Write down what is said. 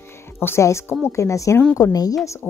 O sea, es como que nacieron con ellas.